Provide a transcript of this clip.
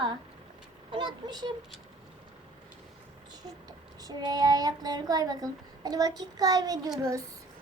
Unutmuşum. Şuraya ayaklarını koy bakalım. Hadi vakit kaybediyoruz.